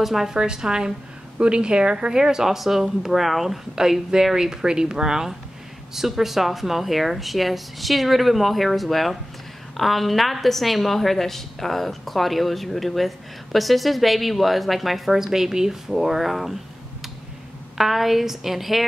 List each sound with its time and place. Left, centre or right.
0.0 s a woman's voice: centre
0.3 s a woman's voice: centre
17.7 s a woman's voice: centre